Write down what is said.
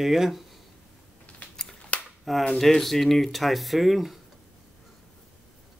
Here you go. And here's the new Typhoon.